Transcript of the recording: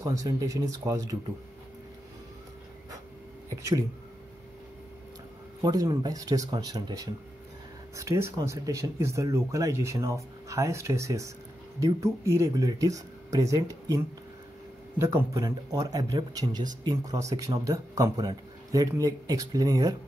Concentration is caused due to. Actually, what is meant by stress concentration? Stress concentration is the localization of high stresses due to irregularities present in the component or abrupt changes in cross section of the component. Let me explain here.